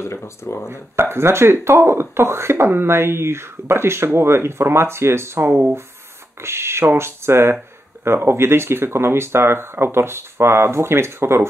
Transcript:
Zrekonstruowane? Tak, znaczy to chyba najbardziej szczegółowe informacje są w książce o wiedeńskich ekonomistach autorstwa dwóch niemieckich autorów,